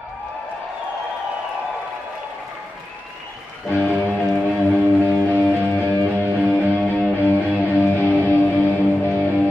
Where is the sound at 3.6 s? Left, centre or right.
Left.